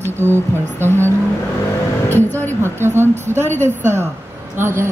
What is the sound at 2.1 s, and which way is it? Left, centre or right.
Music, left.